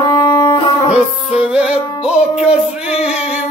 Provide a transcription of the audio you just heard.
Sve dok je živ.